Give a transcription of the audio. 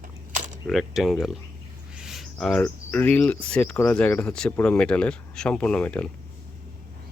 Rectangle. আর reel set করার জায়গাটা হচ্ছে পুরো মেটালের, সম্পূর্ণ মেটাল।